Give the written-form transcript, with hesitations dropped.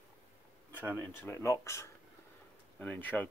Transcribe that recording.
Turn it until it locks and then show